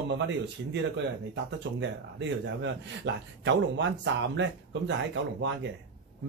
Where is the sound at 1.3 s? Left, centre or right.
Right.